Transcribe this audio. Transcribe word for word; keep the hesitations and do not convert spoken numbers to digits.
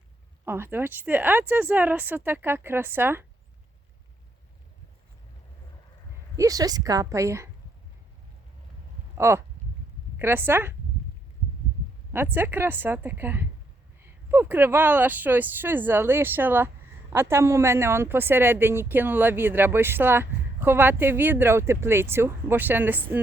О, бачите, а це зараз отака краса. І щось капає. О, краса. А це краса така. Повкривала щось, щось залишила. А там у мене он посередині кинула відра, бо йшла ховати відра у теплицю, бо ще не,